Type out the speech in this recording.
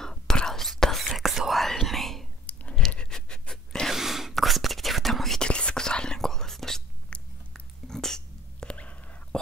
Просто сексуальный. Господи, где вы там увидели сексуальный голос?